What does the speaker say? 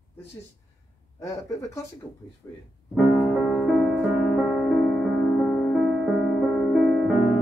This is a bit of a classical piece for you.